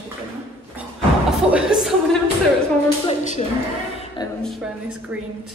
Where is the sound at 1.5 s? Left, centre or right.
Centre.